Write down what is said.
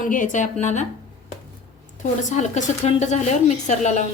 घ्यायचं आहे आपणाला. थोडंसं हलकंसं थंड झाल्यावर मिक्सरला लावून.